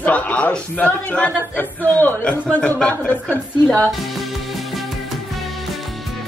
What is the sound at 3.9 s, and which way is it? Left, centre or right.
Music, centre.